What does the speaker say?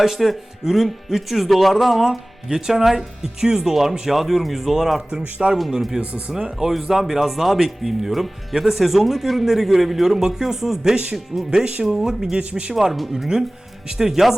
İşte ürün 300 dolarda ama geçen ay 200 dolarmış. Ya diyorum 100 dolar arttırmışlar bunların piyasasını. O yüzden biraz daha bekleyeyim diyorum. Ya da sezonluk ürünleri görebiliyorum. Bakıyorsunuz 5 yıllık bir geçmişi var bu ürünün. İşte yaz